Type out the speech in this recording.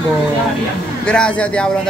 Gracias, diablo.